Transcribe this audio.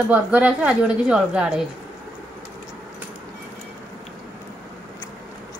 ବର୍ଗର ଆସେ, ଆଜି ଗୋଟେ କିଛି ଅଲଗା ଆଡ଼େ ହେଇଛି।